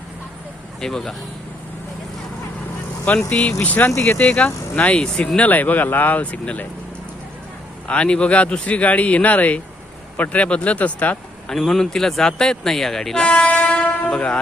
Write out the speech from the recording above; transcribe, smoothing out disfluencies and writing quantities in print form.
हे बघा, पण ती विश्रांती घेते का? नाही. सिग्नल आहे बघा, लाल सिग्नल आहे. आणि बघा, दुसरी गाडी येणार आहे. पटऱ्या बदलत असतात आणि म्हणून तिला जाता येत नाही या गाडीला. बघा.